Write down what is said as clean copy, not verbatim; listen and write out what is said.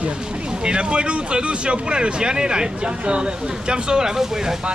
伊若买愈济愈俗，本来就是按呢来，减少来要买来。